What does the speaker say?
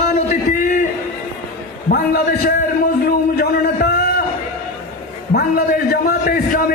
অতিথি, বাংলাদেশের মজলুম জননেতা, বাংলাদেশ জামাতে ইসলামী।